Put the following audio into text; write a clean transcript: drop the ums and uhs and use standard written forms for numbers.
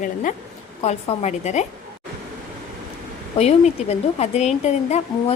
ಕಾಲ್ಫಾರ್ಮ್ ಮಾಡಿದ್ದಾರೆ. ವಯೋಮಿತಿ ಬಂದು 18ರಿಂದ 30.